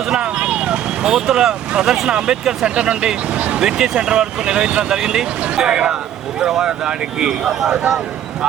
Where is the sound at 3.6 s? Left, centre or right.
Centre.